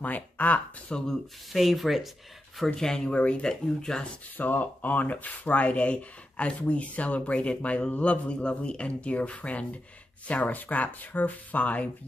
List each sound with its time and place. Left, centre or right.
0.0 s speech: left
1.5 s speech: centre
2.6 s speech: centre
4.4 s speech: left